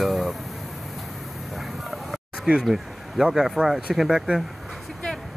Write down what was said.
Excuse me, y'all got fried chicken back there? Chicken.